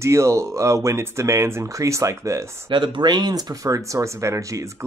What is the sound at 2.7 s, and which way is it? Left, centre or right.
Speech, right.